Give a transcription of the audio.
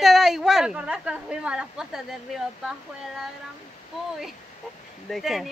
Te da igual. ¿Te acordás cuando fuimos a las postas del río Pajo de la Gran Puy? ¿De qué?